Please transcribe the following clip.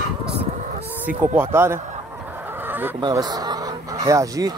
se comportar, né? Ver como ela vai reagir.